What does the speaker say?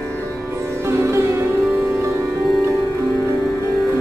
(no speech)